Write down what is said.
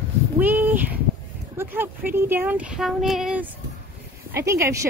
Look how pretty downtown is. I think I've shown